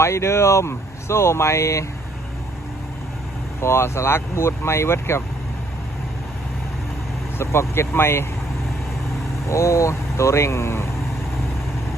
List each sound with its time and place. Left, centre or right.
0.0 s speech: left
3.6 s speech: left
7.3 s speech: left
9.5 s speech: left